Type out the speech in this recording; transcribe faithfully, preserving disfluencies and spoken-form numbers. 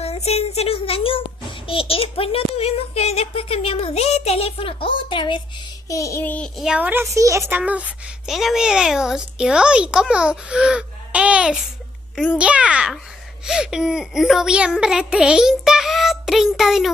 Se, se nos dañó y, y después no tuvimos que, después cambiamos de teléfono otra vez y, y, y ahora sí estamos haciendo videos. Y hoy, ¿cómo es? Ya noviembre treinta, treinta de noviembre.